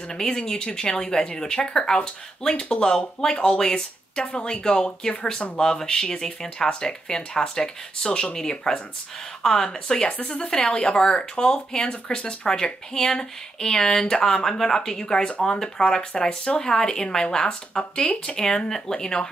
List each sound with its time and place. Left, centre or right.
0.1 s speech: centre
10.5 s speech: centre